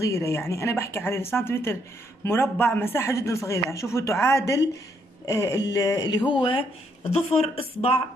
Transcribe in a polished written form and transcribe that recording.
يعني أنا بحكي على سنتيمتر مربع، مساحة جدا صغيرة. شوفوا تعادل اللي هو ظفر إصبع.